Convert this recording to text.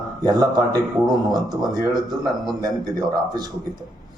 ಎಲ್ಲ ಪಾರ್ಟಿ ಕೂಡೋನು ಅಂತ ಒಂದು ಹೇಳಿದ್ದು ನನ್ನ ಮುಂದೆ ನೆನಪಿದೆ. ಅವ್ರ ಆಫೀಸ್ಗೆ ಹೋಗಿದ್ದೆ.